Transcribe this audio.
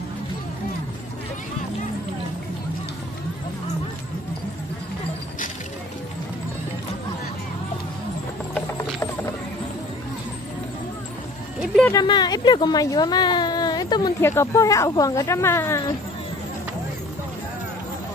Ib pliag rau mas, ib pliag kuv mam yuav mas, ib tug mus nrhiav kom pog thiab Au Huam nkawd rau mas.